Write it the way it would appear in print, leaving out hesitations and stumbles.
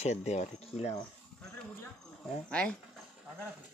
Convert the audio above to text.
छेद देवत हे खीला में। हैं?